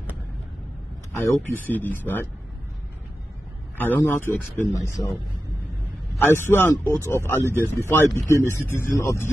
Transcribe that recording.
I hope you see this, right? I don't know how to explain myself. I swear an oath of allegiance before I became a citizen of the